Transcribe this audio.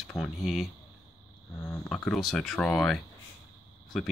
Point here. I could also try flipping.